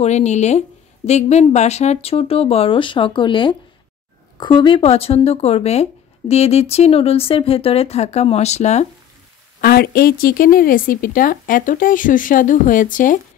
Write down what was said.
করে নিলে দেখবেন বাসার ছোট বড় সকলে খুবই পছন্দ করবে। দিয়ে দিচ্ছি নুডলসের ভেতরে থাকা মশলা। আর এই চিকেনের রেসিপিটা এতটাই সুস্বাদু হয়েছে।